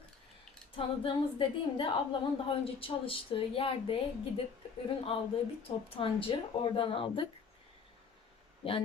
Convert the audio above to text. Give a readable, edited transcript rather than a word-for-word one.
Tanıdığımız dediğimde ablamın daha önce çalıştığı yerde gidip ürün aldığı bir toptancı. Oradan aldık. Yani.